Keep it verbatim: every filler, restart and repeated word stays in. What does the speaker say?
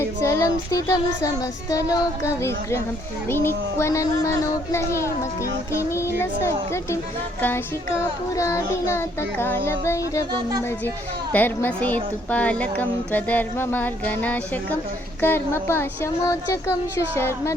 Vatsalam స్థితం సమస్తలోకవిగ్రహం వినిక్వనన్మనోగ్నహేమ కింకినీలసద్ఘటిం కాశికాపురాధినాథ కాలభైరవం Bhaje. ధర్మసేతుపాలకం త్వధర్మమార్గనాశకం కర్మపాశమోచకం Susharma.